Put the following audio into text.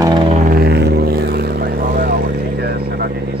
Zajímavé a určitě se na něj.